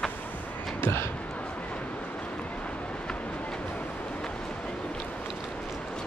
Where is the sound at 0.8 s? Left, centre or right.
Left.